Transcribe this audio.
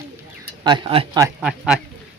আয় আয় আয় আয় আয়।